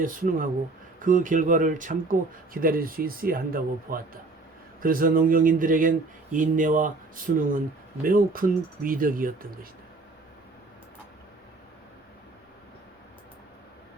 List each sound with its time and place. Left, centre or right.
0.0 s speech: right